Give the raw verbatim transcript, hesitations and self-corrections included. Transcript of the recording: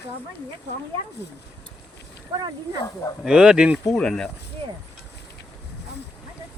สอบมาเหียสองเลี้ยงหุ่นก็นอนดินหันตัว เออดินปูนั่นแหละ เนี่ย